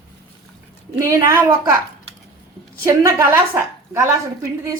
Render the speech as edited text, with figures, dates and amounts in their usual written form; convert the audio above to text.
నేను ఒక చిన్న గలాస పిండి.